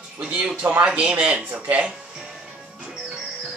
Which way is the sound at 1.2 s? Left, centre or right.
Centre.